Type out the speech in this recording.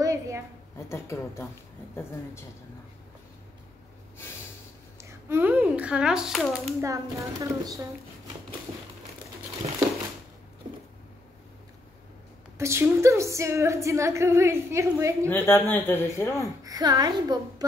Вверх. Это круто. Это замечательно. Хорошо, да, хорошо. Почему там все одинаковые фирмы? Ну, это одна и та же фирма? Харибо.